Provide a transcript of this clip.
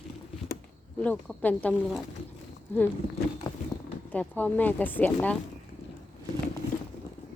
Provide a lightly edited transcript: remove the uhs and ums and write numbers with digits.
ลูกก็เป็นตำรวจ แต่พ่อแม่เกษียณแล้ว